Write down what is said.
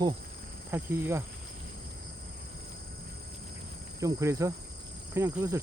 밝히기가 좀 그래서 그냥 그것을.